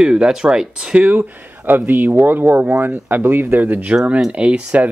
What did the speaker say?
That's right, two of the World War I, I believe they're the German A7.